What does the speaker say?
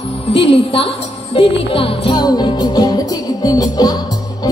দিনিতা দিনিতা ঝাউর দিগ দিনিতা।